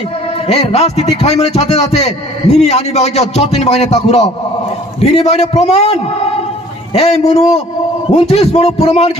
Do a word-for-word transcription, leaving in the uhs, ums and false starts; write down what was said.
এই রাজনীতি খাইমানে সাথে সাথে নিনি আনি বাগাই যতনি বাগাই তাকুর বিনি বাইরে প্রমাণ এই মনু উনত্রিশ মনু প্রমাণ।